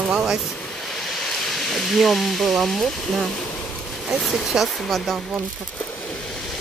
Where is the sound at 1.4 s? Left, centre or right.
Centre.